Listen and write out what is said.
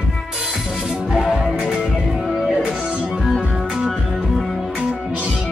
(no speech)